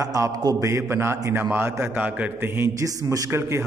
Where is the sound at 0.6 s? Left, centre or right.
Right.